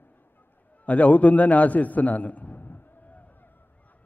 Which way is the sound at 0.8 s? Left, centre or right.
Left.